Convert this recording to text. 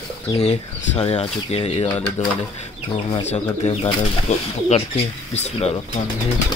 तो ये सारे आ चुके हैं ये आले दुआले। तो हम ऐसा करते हैं, दाने पकड़ते हैं। बिस्मिल्लाहिर्रहमानिर्रहीम।